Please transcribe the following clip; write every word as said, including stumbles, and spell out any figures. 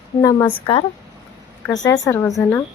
नमस्कार, कसे आहे सर्वजण?